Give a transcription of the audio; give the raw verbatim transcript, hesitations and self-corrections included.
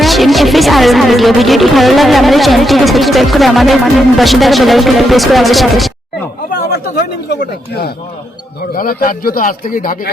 FS আর video. ভিডিওটি ভালো লাগলে আমাদের চ্যানেলটিকে সাবস্ক্রাইব করে আমাদের পাশে থাকা বেল আইকনটি প্রেস করে আমাদের সাথে। দাদা, কার্যত আজ থেকেই ঢাকে।